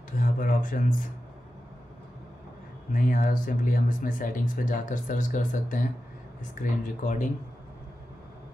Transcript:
तो यहाँ पर ऑप्शंस नहीं आ रहा, सिंपली हम इसमें सेटिंग्स पे जाकर सर्च कर सकते हैं स्क्रीन रिकॉर्डिंग।